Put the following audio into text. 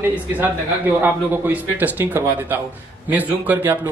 इसके साथ लगा के और आप लोगों को इस पर टेस्टिंग करवा देता हूँ। मैं जूम करके आप लोगों।